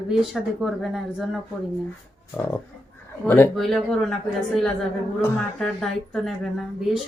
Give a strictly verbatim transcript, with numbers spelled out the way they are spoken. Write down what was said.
বিয়ে শাদী করবে না, এর জন্য করি না। ও, মানে বইলা করোনা কইরা চইলা যাবে, বুড়ো মাটার দায়িত্ব নেবে না, বিয়ে।